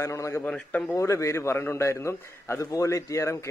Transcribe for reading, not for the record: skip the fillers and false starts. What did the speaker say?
സാധനമാണെന്നൊക്കെ പറഞ്ഞ് ഇഷ്ടംപോലെ പേര് പറഞ്ഞിട്ടുണ്ടായിരുന്നു. അതുപോലെ TRM.